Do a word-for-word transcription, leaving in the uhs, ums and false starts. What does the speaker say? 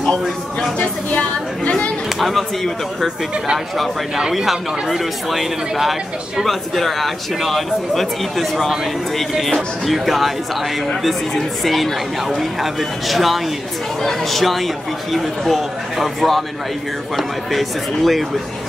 Always. Just, yeah, and then I'm about to eat with the perfect backdrop right now. We have Naruto slaying in the back. We're about to get our action on. Let's eat this ramen and dig in. You guys, I am, this is insane right now. We have a giant, giant behemoth bowl of ramen right here in front of my face. It's laid with